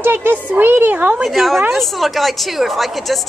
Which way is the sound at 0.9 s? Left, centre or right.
Right.